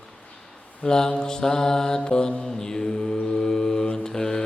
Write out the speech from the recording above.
รักษาตนอยู่เถิ